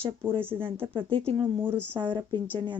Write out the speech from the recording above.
ಪೂರೈಸಿದಂತೆ ಪ್ರತಿ ತಿಂಗಳು 3,000 ಪಿಂಚಣಿ.